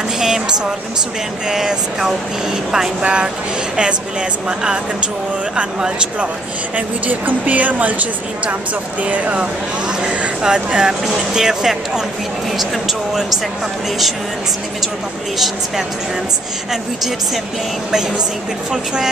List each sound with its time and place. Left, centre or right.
0.2 s music: centre
1.5 s speech: centre
3.0 s speech: centre
4.5 s speech: centre
7.1 s speech: right; by 13.4 s centre
15.3 s speech: centre